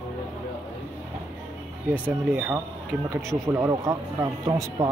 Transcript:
بياسه مليحة كما كتشوفوا العروقه راه transparent.